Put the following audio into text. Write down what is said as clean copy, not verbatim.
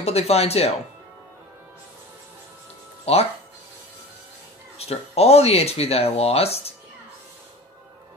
Completely fine too. Lock. Restore all the HP that I lost.